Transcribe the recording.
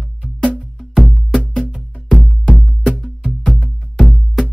(no speech)